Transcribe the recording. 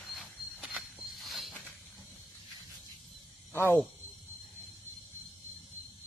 Au.